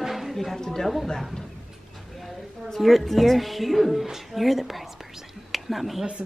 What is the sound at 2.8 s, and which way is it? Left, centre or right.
A woman's voice, centre.